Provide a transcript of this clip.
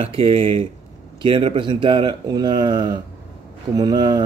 Que quieren representar como una.